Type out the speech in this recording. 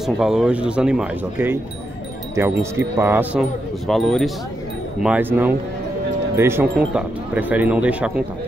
São valores dos animais, ok? Tem alguns que passam os valores, mas não deixam contato, preferem não deixar contato.